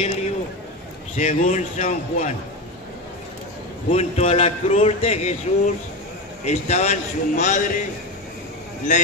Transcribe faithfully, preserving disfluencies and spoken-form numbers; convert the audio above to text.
Según San Juan. Junto a la cruz de Jesús estaban su madre, la